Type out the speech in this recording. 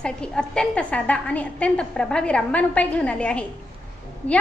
साठी अत्यंत साधा आणि अत्यंत प्रभावी रामबाण उपाय घेऊन आले आहे. या.